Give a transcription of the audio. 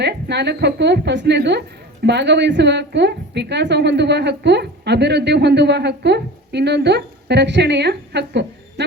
ನಾಲ್ಕು ಹಕ್ಕು. ಫಸ್ಟ್ನೇದು ಭಾಗವಹಿಸುವ ಹಕ್ಕು, ವಿಕಾಸ ಹೊಂದುವ ಹಕ್ಕು, ಅಭಿವೃದ್ಧಿ ಹೊಂದುವ ಹಕ್ಕು, ಇನ್ನೊಂದು ರಕ್ಷಣೆಯ ಹಕ್ಕು.